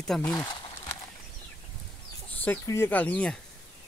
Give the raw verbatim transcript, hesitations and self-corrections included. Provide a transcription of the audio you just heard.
Vitamina. Você cria galinha.